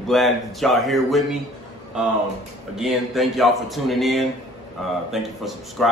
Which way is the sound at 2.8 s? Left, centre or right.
Centre.